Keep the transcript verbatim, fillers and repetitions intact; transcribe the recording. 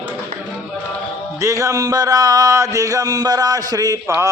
Digambara Digambara Shripad.